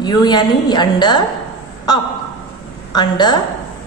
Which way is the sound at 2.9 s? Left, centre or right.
Centre.